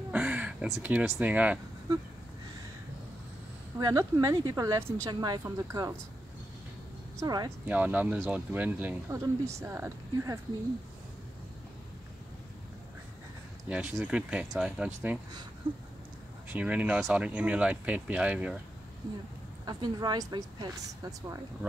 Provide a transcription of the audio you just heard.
That's the cutest thing, huh? We are not many people left in Chiangmai from the cult. It's alright. Yeah, our numbers are dwindling. Oh, don't be sad. You have me. Yeah, she's a good pet, eh? Don't you think? She really knows how to emulate pet behavior. Yeah. I've been raised by pets, that's why.